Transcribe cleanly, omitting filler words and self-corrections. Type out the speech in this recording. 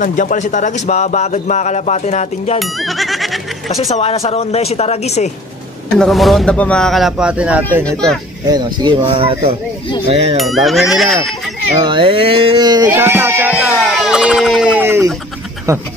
Nandiyan pala si Taragis, bababa agad mga kalapate natin dyan. Kasi sawa na sa ronda si Taragis eh. Nakamuronda pa mga kalapate natin. Ito. Ayan o, sige mga ito. Ayan o, dami na nila. Oh, eh, shout out, shout out. Eh.